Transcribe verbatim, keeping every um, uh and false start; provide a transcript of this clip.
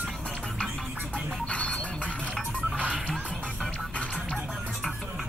Water may be to blame. Call right now to find out if you qualify. There are time deadlines to file.